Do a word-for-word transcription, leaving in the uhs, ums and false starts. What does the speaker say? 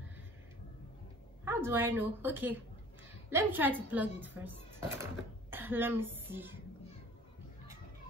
How do I know? Okay, let me try to plug it first. Let me see.